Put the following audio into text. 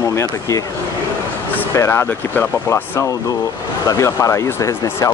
Momento aqui esperado aqui pela população da Vila Paraíso, do Residencial.